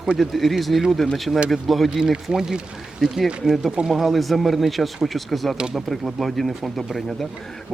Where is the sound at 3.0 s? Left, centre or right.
Centre.